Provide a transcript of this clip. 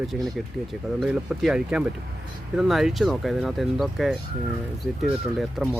വെച്ച് ഇങ്ങനെ കെട്ടി വെച്ചേക്കും. അതുകൊണ്ട് എളുപ്പത്തിൽ അഴിക്കാൻ പറ്റും. ഇതൊന്ന് അഴിച്ച് നോക്കാം, ഇതിനകത്ത് എന്തൊക്കെ സെറ്റ് ചെയ്തിട്ടുണ്ട്, എത്ര.